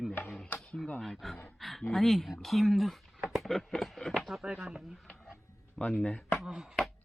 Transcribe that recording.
네, 여기 흰 거 하나 있고. 아니, 김도 다 빨강이네. 맞네. 어.